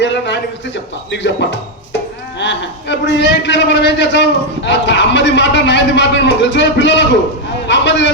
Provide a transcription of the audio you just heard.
నాయన పిలిస్తే చెప్తా, నీకు చెప్పాను. ఇప్పుడు ఏ ఇంట్లో మనం ఏం చేస్తాం? అమ్మది మాట నాయనది మాట మనకు తెలుసు కదా పిల్లలకు. అమ్మది.